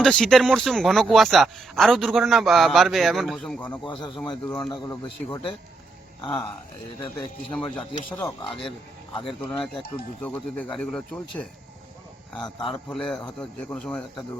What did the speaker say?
তো শীতের মরশুম, ঘন কুয়াশা, আরো দুর্ঘটনা বাড়বে এমন। মৌসুম ঘন কুয়াশার সময় দুর্ঘটনাগুলো বেশি ঘটে। হ্যাঁ, এটা তো 31 নম্বর জাতীয় সড়ক, আগের তুলনায় তো একটু দ্রুত গতিতে গাড়িগুলো চলছে। হ্যাঁ, তার ফলে হয়তো যে কোনো সময় একটা।